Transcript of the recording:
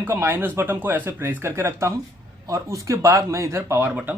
का minus button को ऐसे प्रेस करके रखता हूं और उसके बाद मैं इधर पावर बटन।